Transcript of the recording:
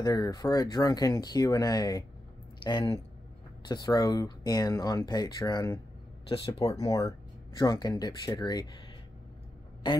For a drunken Q&A and to throw in on Patreon to support more drunken dipshittery. And